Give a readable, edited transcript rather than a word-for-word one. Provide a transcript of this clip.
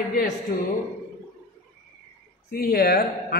Adjust to see here.